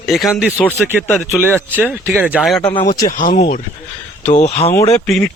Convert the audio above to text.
এখান দিয়ে সর্ষে ক্ষেতটা চলে যাচ্ছে, ঠিক আছে। জায়গাটার নাম হচ্ছে হাঙর। তো হাঙরে পিকনিক।